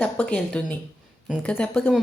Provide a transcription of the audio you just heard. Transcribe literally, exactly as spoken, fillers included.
తప్పక వెళ్తుంది. ఇంకా తప్పక.